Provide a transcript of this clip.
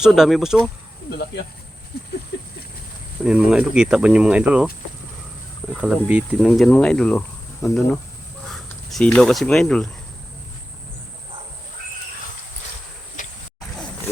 So, dami boss oh. Lalaki ah. Ayan mga idol, kita ba niyo mga idol oh. Kalambitin lang dyan mga idol oh. Andun oh. Silaw kasi mga idol.